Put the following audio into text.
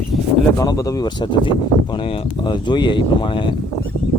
એટલે ઘણો બધો બી વરસાદ નથી, પણ જોઈએ એ પ્રમાણે.